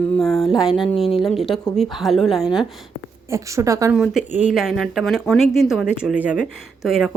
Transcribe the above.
Liner নিয়ে নিলাম, যেটা খুবই ভালো লাইনার। 100 টাকার মধ্যে এই লাইনারটা মানে অনেক দিন তোমাদের চলে যাবে। তো এরকম।